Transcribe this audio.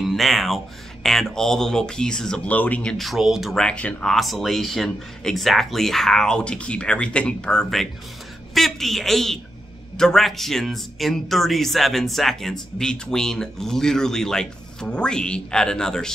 Now, and all the little pieces of loading control, direction, oscillation, exactly how to keep everything perfect. 58 directions in 37 seconds between literally like three at another.